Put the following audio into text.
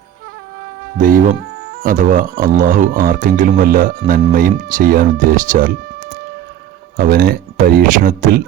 ദൈവം അഥവാ അള്ളാഹു ആർക്കെങ്കിലും വല്ല നന്മയും ചെയ്യാൻ ഉദ്ദേശിച്ചാൽ അവനെ പരീക്ഷണത്തിൽ